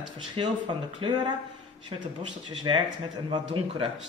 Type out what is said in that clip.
Het verschil van de kleuren als je met de borsteltjes werkt met een wat donkere.